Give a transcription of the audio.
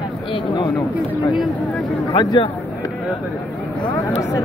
No. حجة.